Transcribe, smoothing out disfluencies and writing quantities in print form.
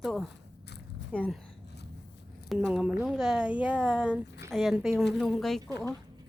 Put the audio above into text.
Ito, oh. Yan. Mga malunggay, yan. Ayan pa yung malunggay ko, oh.